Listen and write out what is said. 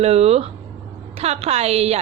รือถ้าใครอยาก